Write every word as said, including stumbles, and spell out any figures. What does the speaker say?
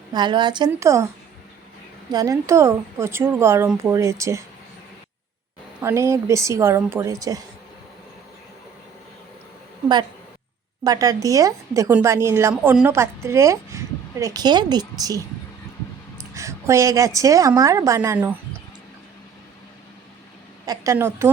ভালো আছেন তো? জানেন তো প্রচুর গরম পড়েছে, অনেক বেশি গরম পড়েছে। বাট বাটার দিয়ে দেখুন বানিয়ে নিলাম, অন্য পাত্রে রেখে দিচ্ছি। হয়ে গেছে আমার বানানো একটা নতুন।